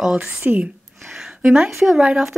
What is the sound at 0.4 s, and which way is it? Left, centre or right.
Speech, right.